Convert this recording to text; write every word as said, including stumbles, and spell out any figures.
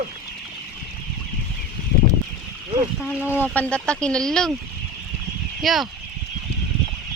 Ano, mapandata kinalong. Yo.